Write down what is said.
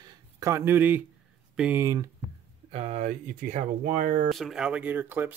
Continuity being if you have a wire, some alligator clips.